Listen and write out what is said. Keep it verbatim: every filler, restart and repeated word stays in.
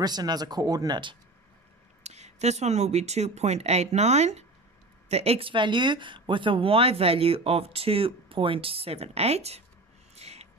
Written as a coordinate. This one will be two point eight nine, the x value, with a y value of two point seven eight.